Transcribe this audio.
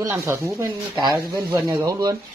Làm sở thú bên cả bên vườn nhà gấu luôn.